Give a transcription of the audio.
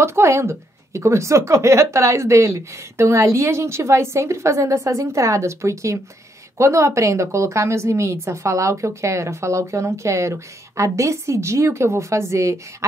Outro correndo. E começou a correr atrás dele. Então, ali a gente vai sempre fazendo essas entradas, porque quando eu aprendo a colocar meus limites, a falar o que eu quero, a falar o que eu não quero, a decidir o que eu vou fazer, a